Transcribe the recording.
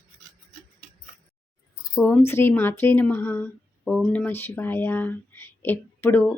ఓం శ్రీ మాత్రే నమః. ఓం నమః శివాయ. ఎప్పుడు.